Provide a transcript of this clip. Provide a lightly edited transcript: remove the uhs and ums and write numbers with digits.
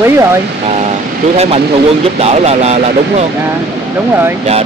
Quý rồi. À, chú thấy Mạnh Thường Quân giúp đỡ là đúng không? À, đúng rồi. Dạ.